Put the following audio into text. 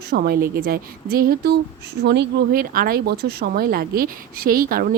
সময় লেগে যায়। যেহেতু শনি গ্রহের 2.5 বছর সময় লাগে, সেই কারণে।